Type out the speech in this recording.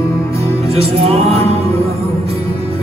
Just one.